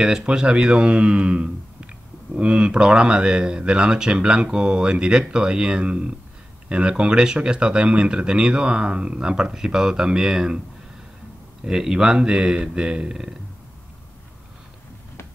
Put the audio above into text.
Después ha habido un programa de la Noche en Blanco en directo allí en el Congreso, que ha estado también muy entretenido. Han participado también Iván de